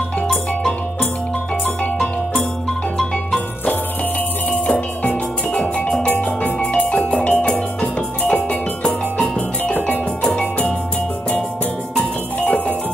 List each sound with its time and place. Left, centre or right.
4.5 s music: left
7.8 s music: left
12.0 s music: left